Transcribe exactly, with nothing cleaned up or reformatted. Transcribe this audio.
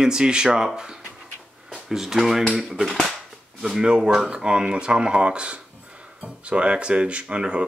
N C shop who's doing the, the mill work on the tomahawks, so axe edge underhook.